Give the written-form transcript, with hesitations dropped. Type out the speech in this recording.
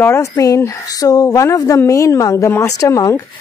Lot of pain. So one of the main monk, the master monk,